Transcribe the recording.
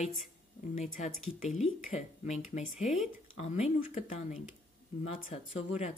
Բայց ունեցած գիտելիքը մենք մեզ հետ ամենուր կտանենք։ Իմացած, սովորած։